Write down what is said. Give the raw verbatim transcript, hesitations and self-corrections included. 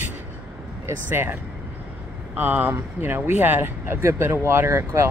It's sad. Um, you know, we had a good bit of water at Quail.